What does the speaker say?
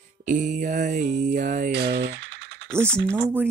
E-I-E-I-O. Listen, nobody.